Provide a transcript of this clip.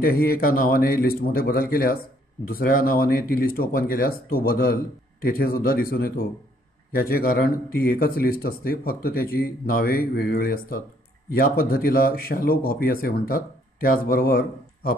कोणत्याही एका नावाने लिस्टमध्ये बदल केल्यास दुसऱ्या नावाने ती लिस्ट ओपन केल्यास तो बदल तेथेसुद्धा दिसून येतो. याचे कारण ती एकच लिस्ट असते, फक्त त्याची नावे वेगवेगळी असतात. या पद्धतीला शॅलो कॉपी असे म्हणतात. त्याचबरोबर.